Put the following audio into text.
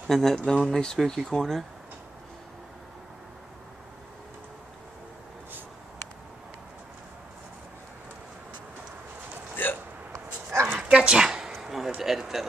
In that lonely, spooky corner. Yeah. Ah, gotcha! I'll have to edit that.